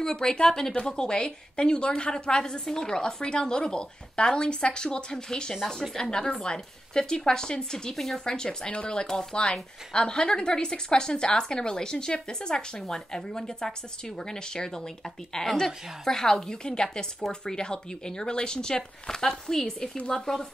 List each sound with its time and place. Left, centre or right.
0.0 s a woman's voice: left
7.9 s a woman's voice: centre
8.3 s a woman's voice: left
9.0 s a woman's voice: centre
9.3 s a woman's voice: left